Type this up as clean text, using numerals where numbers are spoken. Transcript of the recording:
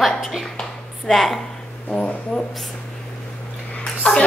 What's that? Oh, whoops. Okay.